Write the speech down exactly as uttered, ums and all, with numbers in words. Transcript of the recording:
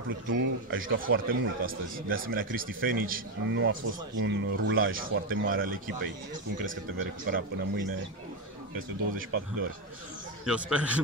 Tu ai jucat foarte mult astăzi. De asemenea, Cristi Fenici nu a fost un rulaj foarte mare al echipei. Cum crezi că te vei recupera până mâine, peste douăzeci și patru de ore? Eu sper.